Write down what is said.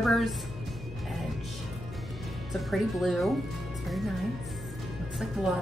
River's Edge. It's a pretty blue. It's very nice. Looks like water.